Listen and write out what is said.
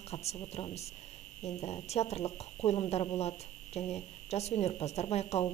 Қатысып отырамыз. Енді театрлық қойылымдар болады және жас өнерпаздар байқауы.